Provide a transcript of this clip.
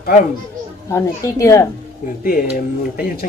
Nó này tí chưa? Tí cái.